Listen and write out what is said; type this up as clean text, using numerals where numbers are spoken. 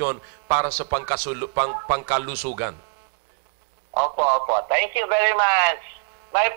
Para sa pangkalusugan. Opo, opo. Thank you very much. Bye.